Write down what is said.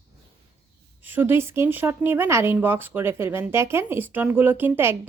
শুধু স্ক্রিনশট নেবেন আর ইনবক্স করে ফেলবেন। দেখেন স্টোনগুলো কিন্তু একদম।